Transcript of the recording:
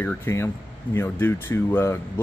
Cam, you know, due to